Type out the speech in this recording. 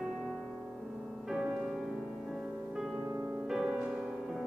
(no speech)